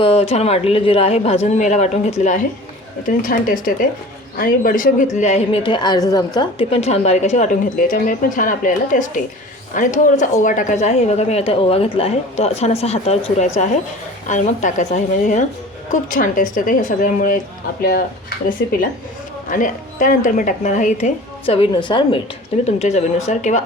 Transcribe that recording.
छान वाटलेलं जिरं आहे, भाजून मी याला वाटून घेतलेलं आहे, इथून छान टेस्ट येते. आणि बडीशेप घेतलेली आहे मी इथे अर्धा चमचा, ती पण छान बारीक अशी वाटून घेतली आहे, त्यामुळे पण छान आपल्याला टेस्ट येईल. आणि थोडासा ओवा टाकायचा आहे. हे बघा, मी आता ओवा घेतला आहे, तो छान असा हातावर चुरायचा आहे आणि मग टाकायचा आहे, म्हणजे हे खूप छान टेस्ट येते ह्या सगळ्यामुळे आपल्या रेसिपीला. आणि त्यानंतर मी टाकणार आहे इथे चवीनुसार मीठ. तुम्ही तुमच्या चवीनुसार किंवा